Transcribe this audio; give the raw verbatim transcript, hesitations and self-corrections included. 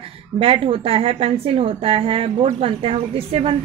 Bat होता है, pencil होता है, बोर्ड बनते हैं, वो किससे बनते?